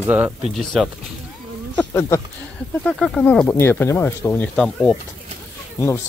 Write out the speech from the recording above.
За 50. Это как оно работает? Не, я понимаю, что у них там опт. Но все.